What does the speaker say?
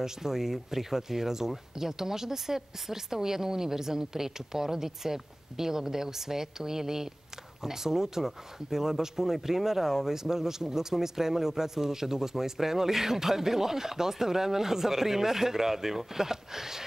Nešto i prihvati i razume. Jel to može da se svrsta u jednu univerzalnu priču porodice bilo gde u svetu ili ne? Apsolutno. Bilo je baš puno i primera. Baš dok smo mi spremali u predstavu, doduše dugo smo i spremali, pa je bilo dosta vremena za primere. Gradivo. Da.